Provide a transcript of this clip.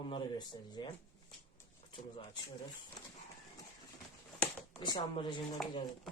Onları göstereceğim. Kutumuzu açıyoruz. Dış ambalajında biraz.